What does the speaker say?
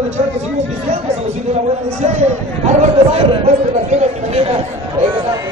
Charco, seguimos pisteando, saludcita la buena, dice. Álvaro Barrio, pues, complaciendo su temita. Ahí está.